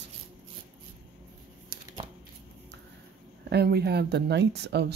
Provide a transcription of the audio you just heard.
And we have the Knights of